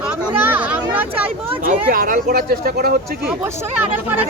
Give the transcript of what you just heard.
আমরা চাইবো যে কাউকে আড়াল করার চেষ্টা করা হচ্ছে কি? অবশ্যই আড়াল করার।